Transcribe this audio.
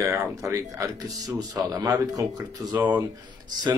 عن طريق عرق السوس. هذا ما بدكم كورتيزون.